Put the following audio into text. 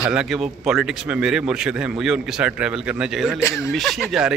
हालांकि वो पॉलिटिक्स में मेरे मुर्शिद हैं, मुझे उनके साथ ट्रैवल करना चाहिए था, लेकिन मिशी जा रही।